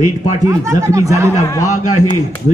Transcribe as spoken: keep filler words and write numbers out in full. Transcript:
रोहित पाटील जखमी झालेला वाघ आहे.